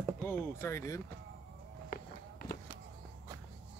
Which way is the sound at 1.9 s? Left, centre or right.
Left.